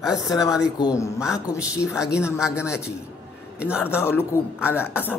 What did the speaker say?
السلام عليكم، معاكم الشيف عجينة المعجناتي. النهارده هقول لكم على أصعب.